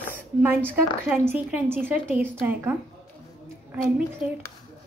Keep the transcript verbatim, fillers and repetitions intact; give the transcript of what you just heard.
मंच का crunchy crunchy सा टेस्ट आएगा। I mix it.